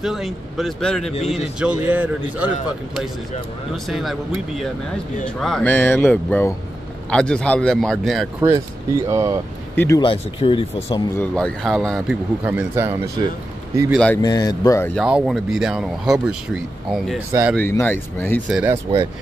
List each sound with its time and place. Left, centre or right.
0.0 s speech: centre
3.7 s speech: centre
8.4 s speech: centre
9.8 s speech: centre
11.1 s speech: centre
13.9 s speech: centre
14.2 s speech: centre
15.0 s speech: centre
17.6 s speech: centre
18.9 s speech: centre